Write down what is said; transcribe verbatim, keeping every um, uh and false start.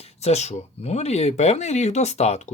Це що? Ну, певний ріг достатку.